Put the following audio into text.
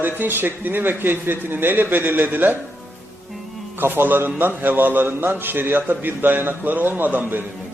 İbadetin şeklini ve keyfiyetini neyle belirlediler? Kafalarından, hevalarından, şeriata bir dayanakları olmadan belirlediler.